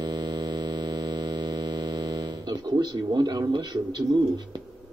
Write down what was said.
Of course we want our mushroom to move.